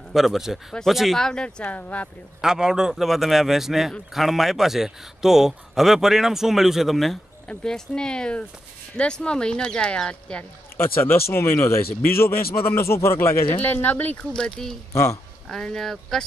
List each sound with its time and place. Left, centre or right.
0.1 s a man's voice: centre
1.2 s speech: centre
1.6 s speech: left
2.4 s a man's voice: centre
7.4 s speech: centre
10.8 s a man's voice: left
13.5 s speech: left
14.3 s speech: centre
14.9 s speech: left
15.4 s speech: centre